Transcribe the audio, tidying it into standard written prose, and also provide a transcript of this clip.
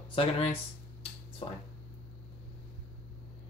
Second race, it's fine.